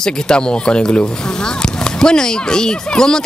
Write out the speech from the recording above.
Que estamos con el club. Ajá. Bueno, ¿y cómo